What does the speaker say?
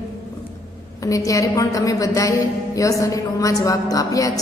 અને ત્યારે પણ તમે બધાએ યસ અને નોમાં જવાબ તો આપ્યા જ.